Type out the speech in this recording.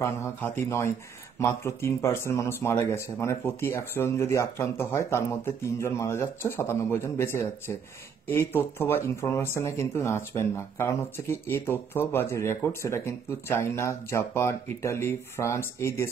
প্রাণঘাতী নয়, মাত্র 3% মানুষ মারা গেছে। মানে প্রতি 100 জন যদি আক্রান্ত হয় তার মধ্যে 3 জন মারা যাচ্ছে, 97 জন বেঁচে যাচ্ছে। এই তথ্য বা ইনফরমেশনে কিন্তু নাচবেন না, কারণ হচ্ছে কি এই তথ্য বা যে রেকর্ড সেটা কিন্তু চায়না, জাপান, ইটালি, ফ্রান্স এই দেশ।